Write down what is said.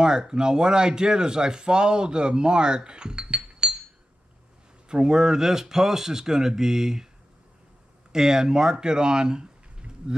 Mark. Now what I did is I followed the mark from where this post is going to be and marked it on.